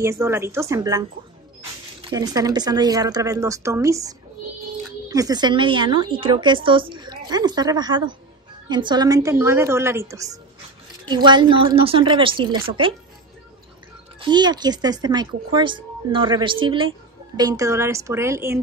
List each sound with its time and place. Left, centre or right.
0.0 s a woman's voice: centre
14.2 s a woman's voice: centre